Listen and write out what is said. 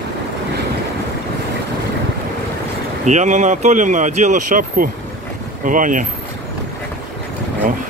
Яна Анатольевна одела шапку Ваня. О.